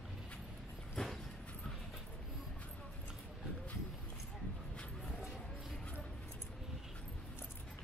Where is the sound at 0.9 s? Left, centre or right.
Centre.